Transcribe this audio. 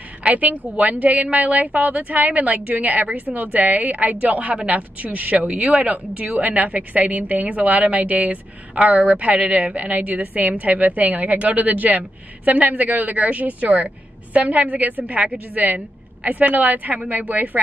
I think one day in my life all the time and like doing it every single day, I don't have enough to show you. I don't do enough exciting things. A lot of my days are repetitive and I do the same type of thing. Like I go to the gym. Sometimes I go to the grocery store. Sometimes I get some packages in. I spend a lot of time with my boyfriend.